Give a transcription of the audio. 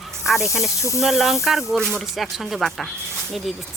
আর এখানে শুকনো লঙ্কা আর গোলমরিচ একসঙ্গে বাটা নিয়ে দিয়ে দিচ্ছি।